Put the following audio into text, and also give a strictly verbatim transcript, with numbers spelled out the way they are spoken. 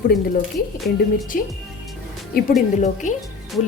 ఇప్పుడు ఇందులోకి ఎండుమిర్చి, ఇప్పుడు ఇందులోకి.